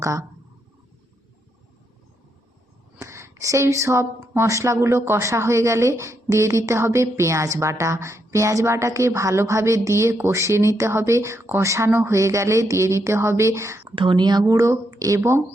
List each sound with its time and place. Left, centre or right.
0.0 s speech: right
3.0 s speech: right
13.9 s speech: right
14.4 s speech: right